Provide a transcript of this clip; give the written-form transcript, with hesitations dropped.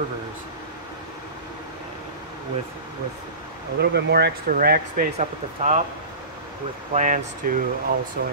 With a little bit more extra rack space up at the top, with plans to also